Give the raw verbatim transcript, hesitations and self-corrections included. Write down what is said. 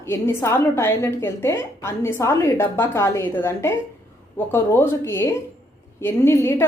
ఎన్నిసార్లు టాయిలెట్కి వెళ్తే అన్నిసార్లు ఈ డబ్బా ఖాళీ అవుతుంది. అంటే ఒక రోజుకి ఎన్ని లీటర్.